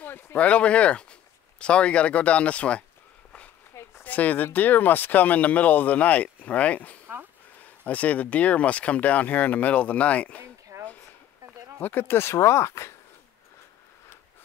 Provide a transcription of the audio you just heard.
Right over here. Sorry, you got to go down this way. See, the deer must come in the middle of the night, right? Huh? I say the deer must come down here in the middle of the night. And cows. And they don't Look at this rock.